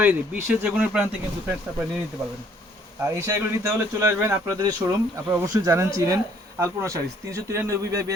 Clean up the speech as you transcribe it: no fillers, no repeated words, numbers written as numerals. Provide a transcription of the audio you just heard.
বাইরে বিশ্বের যে কোনো প্রান্তে কিন্তু ফ্রেন্ডস আপনারা নিয়ে নিতে পারবেন। আর এই শাড়িগুলো নিতে হলে চলে আসবেন আপনাদের শোরুম, আপনারা অবশ্যই জানেন, চিনেন, আলপনা শাড়ি, 393 বাই।